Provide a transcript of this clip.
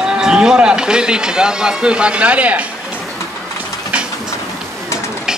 Юниоры, открытый чемпионат Москвы. Погнали!